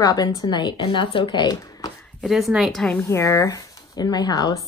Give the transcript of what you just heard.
Robin tonight, and that's okay. It is nighttime here in my house.